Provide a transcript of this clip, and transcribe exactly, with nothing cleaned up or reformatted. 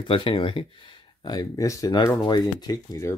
But anyway, I missed it, and I don't know why he didn't take me there.